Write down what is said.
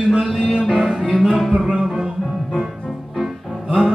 Налево и направо.